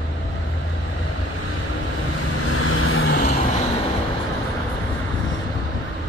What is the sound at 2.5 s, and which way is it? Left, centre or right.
Vehicle, left.